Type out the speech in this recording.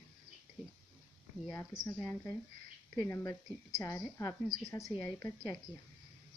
थे, ये आप इसमें बयान करें। फिर नंबर 4 है, आपने उसके साथ सैयारे पर क्या किया।